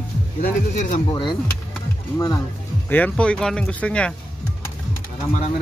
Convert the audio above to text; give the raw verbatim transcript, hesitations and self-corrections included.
Ilan dito sir? Sampu rin? Lima lang. Ayan po, kung anong gusto niya. Para marami.